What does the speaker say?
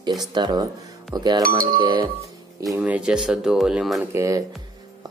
ఇస్తారు. ఒకవేళ మనకి ఇమేజెస్ వద్దు, ఓన్లీ మనకి.